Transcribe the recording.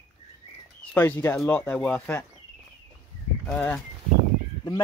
Suppose you get a lot, they're worth it. The